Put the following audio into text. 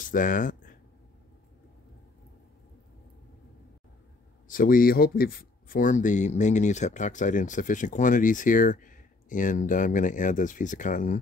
That. So we hope we've formed the manganese heptoxide in sufficient quantities here, and I'm going to add this piece of cotton.